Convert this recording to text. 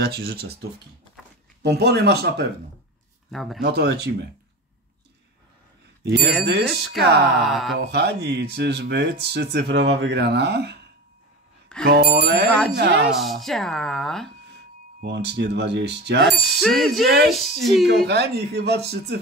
Ja ci życzę stówki. Pompony masz na pewno. Dobra. No to lecimy. Jest dyszka! Kochani, czyżby trzycyfrowa wygrana? Kolejna! 20! Łącznie 20. 30! Kochani, chyba trzycyfrowa.